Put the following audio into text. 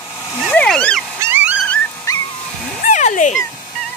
Really? Really?